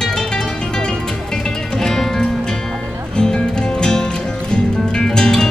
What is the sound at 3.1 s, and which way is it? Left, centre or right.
Music, left.